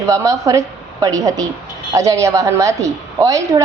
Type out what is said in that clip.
ફરજ પડી હતી. અજાણ્યા વાહનમાંથી ઓઇલ.